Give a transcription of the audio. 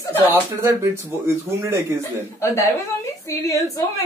So after that, it's whom did I kiss then? Oh, that was only serial. So many.